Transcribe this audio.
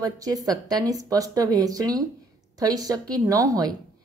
વચ્ચે સત્તાની સ્પષ્ટ વહેંચણી થઈ શકી ન હોય.